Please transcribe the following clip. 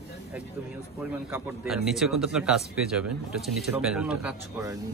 একদম হিউজ পরিমাণ কাপড় দেয়া। আর নিচে কিন্তু আপনার কাজ পেয়ে যাবেন। এটা হচ্ছে নিচের প্যানেলটা, কাজ করা।